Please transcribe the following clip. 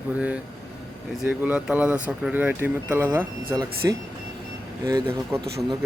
তারপরে এই যে এগুলো তালাদা চকলেটের আইটেমের তালাদা গ্যালাক্সি। এই দেখো কত সুন্দর।